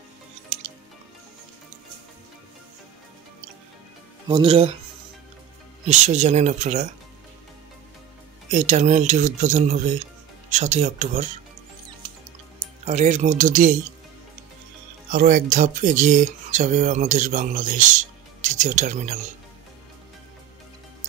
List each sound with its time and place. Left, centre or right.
0.5 s music: right
4.3 s speech: centre
5.9 s speech: right
8.5 s speech: right
12.8 s speech: right
15.0 s speech: right